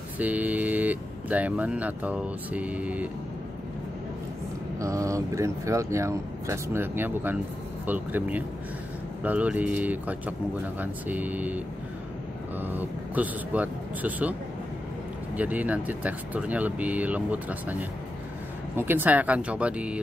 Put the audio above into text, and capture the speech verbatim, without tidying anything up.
Si Diamond atau si uh, Greenfield yang fresh milknya, bukan full creamnya, lalu dikocok menggunakan si uh, khusus buat susu. Jadi nanti teksturnya lebih lembut rasanya. Mungkin saya akan coba di.